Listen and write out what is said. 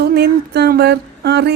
നിന്നവർ.